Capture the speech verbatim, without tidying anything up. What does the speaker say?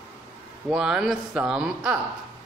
One thumb up.